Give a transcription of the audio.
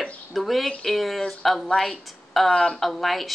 The wig is a light